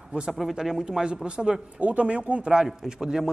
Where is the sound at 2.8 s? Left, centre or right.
Centre.